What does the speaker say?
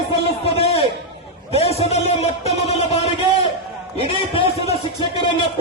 ಸಲ್ಲಿಸುತ್ತದೆ. ದೇಶದಲ್ಲಿ ಮೊಟ್ಟ ಮೊದಲ ಬಾರಿಗೆ ಇಡೀ ದೇಶದ ಶಿಕ್ಷಕರನ್ನ.